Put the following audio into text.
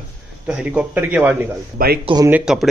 तो हेलीकॉप्टर की आवाज़ निकालता है। बाइक को हमने कपड़े।